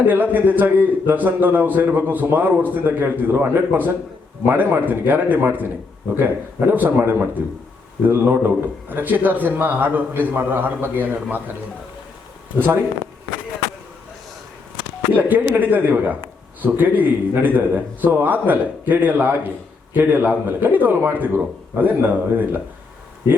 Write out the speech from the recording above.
ಎಲ್ಲದಕ್ಕಿಂತ ಹೆಚ್ಚಾಗಿ ದರ್ಶನ್ ನಾವು ಸೇರಬೇಕು ಸುಮಾರು ವರ್ಷದಿಂದ ಕೇಳ್ತಿದ್ರು. 100% ಮಾಡೇ ಮಾಡ್ತೀನಿ, ಗ್ಯಾರಂಟಿ ಮಾಡ್ತೀನಿ. ಓಕೆ, 100% ಮಾಡೇ ಮಾಡ್ತೀವಿ, ಇದ್ರಲ್ಲಿ ನೋ ಡೌಟು. ರಕ್ಷಿತ್ ಅವ್ರ ಸಿನಿಮಾ ಹಾಡು ರಿಲೀಸ್ ಮಾಡಿರೋ ಹಾಡು ಬಗ್ಗೆ ಏನಾದ್ರು ಮಾತಾಡಿ ಅಂತ. ಸಾರಿ, ಇಲ್ಲ, ಕೆಡಿ ನಡೀತಾ ಇದೆ ಇವಾಗ. ಸೊ ಕೆಡಿ ನಡೀತಾ ಇದೆ. ಸೊ ಆದಮೇಲೆ, ಕೆಡಿ ಎಲ್ಲ ಆಗಿ, ಕೆಡಿ ಎಲ್ಲ ಆದಮೇಲೆ ಖಂಡಿತವಾಗ್ಲೂ ಮಾಡ್ತೀವಿ ಗುರು, ಅದೇನು ಏನಿಲ್ಲ.